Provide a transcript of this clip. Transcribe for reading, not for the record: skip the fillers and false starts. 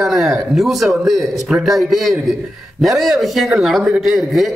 நியூஸை வந்து ஸ்ப்ரெட் ஆகிட்டே இருக்கு. நிறைய விஷயங்கள் நடந்துகிட்டே இருக்கு.